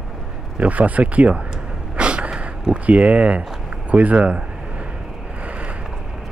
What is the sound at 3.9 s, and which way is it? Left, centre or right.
Speech, right.